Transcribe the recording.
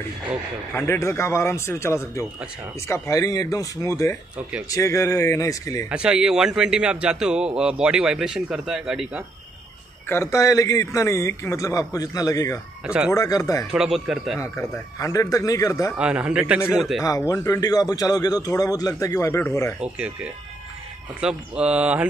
Okay. 100 तक आप आराम से चला सकते हो। अच्छा। इसका फायरिंग एकदम स्मूथ है। ओके। 6 गियर है ना इसके लिए। अच्छा, ये 120 में आप जाते हो, बॉडी वाइब्रेशन करता है गाड़ी का? करता है, लेकिन इतना नहीं है कि मतलब आपको जितना लगेगा। अच्छा। तो थोड़ा करता है, थोड़ा बहुत करता है। हाँ करता है, 100 तक नहीं करता। हाँ, 100 तक स्मूथ है। हाँ, 120 को आप चलाओगे तो थोड़ा बहुत लगता है कि वाइब्रेट हो रहा है। ओके ओके, मतलब।